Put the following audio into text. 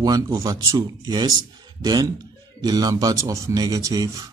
1 over 2, yes, then the Lambert of negative.